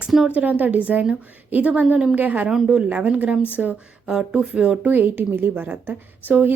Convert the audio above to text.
Next ನೋಡ್ತಿರೋಂಥ design ಇದು ಬಂದು ನಿಮಗೆ around 11 grams 280 milli ಬರುತ್ತೆ. ಸೊ.